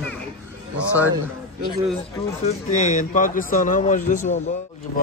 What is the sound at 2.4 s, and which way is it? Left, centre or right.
Speech, left.